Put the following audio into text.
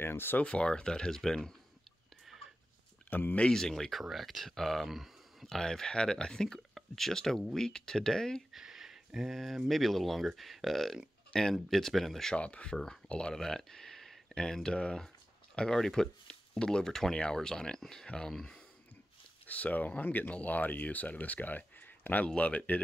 And so far, that has been amazingly correct. I've had it, I think, just a week today, and maybe a little longer. And it's been in the shop for a lot of that. And I've already put a little over 20 hours on it. So I'm getting a lot of use out of this guy, and I love it.